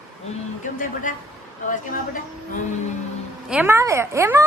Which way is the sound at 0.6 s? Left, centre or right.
Left.